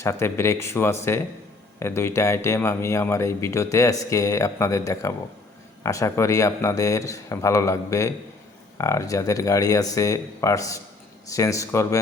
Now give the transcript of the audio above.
সাথে brake shoe আছে। এই দুইটা আইটেম আমি আমার এই ভিডিওতে আজকে আপনাদের দেখাবো। আশা করি আপনাদের ভালো লাগবে। আর যাদের গাড়ি আছে পার্টস চেঞ্জ করবেন।